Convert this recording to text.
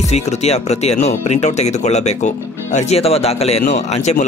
ಸ್ವೀಕೃತಿಯ ಪ್ರತಿಯನ್ನು ಪ್ರಿಂಟೌಟ್ ತೆಗೆದುಕೊಳ್ಳಬೇಕು. ಅರ್ಜಿ ಅಥವಾ ದಾಖಲೆಯನ್ನು ಅಂಚೆ ಮೂಲಕ.